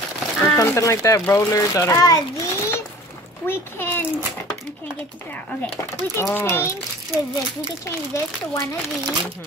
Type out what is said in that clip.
Or something like that. Rollers. I don't know. These we can. I can't get this out. Okay. We can change to this. We can change this to one of these.